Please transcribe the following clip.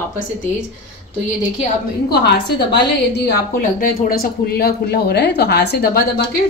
वापस से तेज। तो ये देखिए, अब इनको हाथ से दबा ले, यदि आपको लग रहा है थोड़ा सा खुला खुला हो रहा है तो हाथ से दबा दबा के।